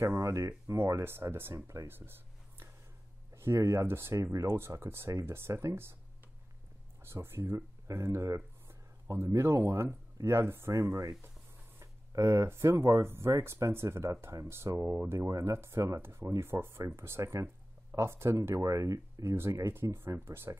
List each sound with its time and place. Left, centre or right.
0.0 s speech: right
7.0 s speech: right
10.7 s speech: right
19.3 s speech: right